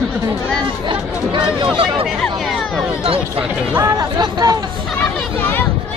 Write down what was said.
Oh, that's my face.